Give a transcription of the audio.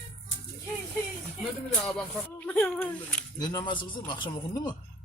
Gitmedi mi de abam kalk. Ne namazı kızım? Akşam okundu mu?